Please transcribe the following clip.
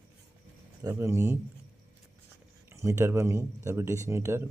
তারপরে মিটার বা মি, তারপরে ডেসিমিটার।